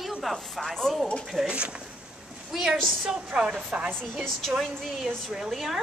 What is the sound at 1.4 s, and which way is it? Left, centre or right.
Speech, right.